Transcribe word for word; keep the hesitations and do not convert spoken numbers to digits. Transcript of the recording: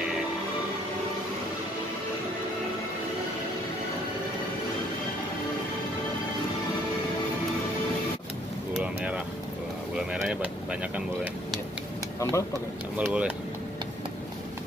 Gula merah. Gula merahnya banyakan boleh. Ya. Sambal pakai? Sambal boleh.